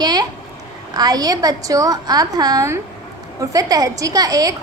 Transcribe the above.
आइए बच्चों, अब हम हुरूफ़ तहज्जी का एक।